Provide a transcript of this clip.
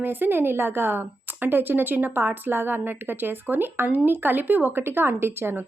వేసి నేను ఇలాగా అంటే చిన్న చిన్న పార్ట్స్ లాగా అన్నట్టుగా చేసుకొని అన్నీ కలిపి ఒకటిగా అంటించాను.